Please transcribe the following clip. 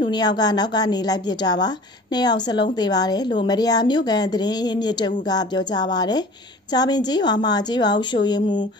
လူနှစ်ယောက်ကနောက်ကနေလိုက်ပစ်တာပါ။နှစ်ယောက်စလုံးသေပါတယ်လို့မတ္တရာမြို့ခံသတင်းရင်းမြစ်တဦးကပြောကြားပါတယ်။ကြာပင်ကျေးရွာမှာကျေးရွာအုပ်ချုပ်ရေးမှူး